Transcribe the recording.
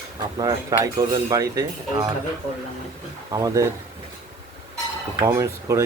আপনারা ট্রাই করবেন বাড়িতে, আর এইভাবে করলাম আর কি। আমাদের কমেন্টস করে।